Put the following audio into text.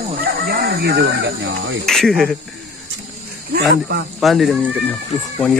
Jangan begitu angkatnya. Pandai, pandai dia mengikatnya. Wangi.